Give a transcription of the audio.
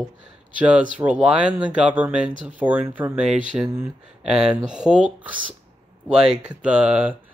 just rely on the government for information and hoax like the